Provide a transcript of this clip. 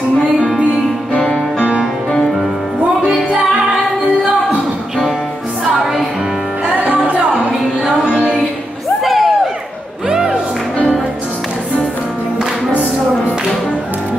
Maybe won't be dying alone. Sorry, alone don't mean lonely. Sing! Woo! My story.